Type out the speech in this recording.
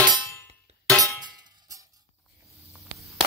(no speech)